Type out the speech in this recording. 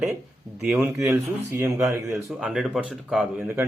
దేవునికి తెలుసు, సీఎం గారికి తెలుసు, 100% కాదు. ఎందుకంటే.